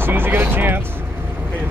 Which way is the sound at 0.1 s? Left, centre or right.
Right.